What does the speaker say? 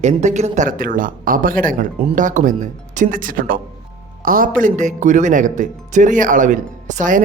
എന്തെങ്കിലും തരത്തിലുള്ള അപകടങ്ങൾ ഉണ്ടാക്കുമെന്ന് ചിന്തിച്ചിട്ടുണ്ടോ? ആപ്പിളിന്റെ കുരുവിനകത്ത് ചെറിയ അളവിൽ.